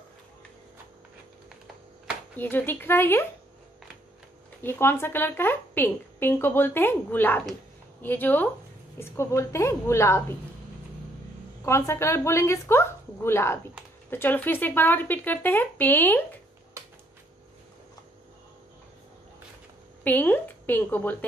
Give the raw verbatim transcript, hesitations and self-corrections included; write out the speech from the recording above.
ये जो दिख रहा है ये ये कौन सा कलर का है? पिंक। पिंक को बोलते हैं गुलाबी। ये जो इसको बोलते हैं गुलाबी। कौन सा कलर बोलेंगे इसको? गुलाबी। तो चलो फिर से एक बार और रिपीट करते हैं। Pink, pink, pink को बोलते हैं।